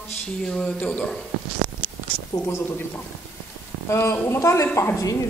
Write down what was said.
și Teodora, cu o poză tot din Pacu. Următoarele pagini.